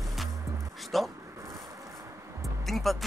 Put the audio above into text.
Что? Ты